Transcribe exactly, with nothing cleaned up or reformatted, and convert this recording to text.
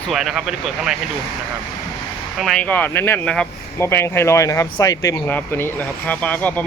สวยนะครับไม่ได้เปิดข้างในให้ดูนะครับ ข้างในก็แน่นๆนะครับหม้อแปลงไทรอยด์นะครับไส้เต็มนะครับตัวนี้นะครับคาปาก็ประมาณ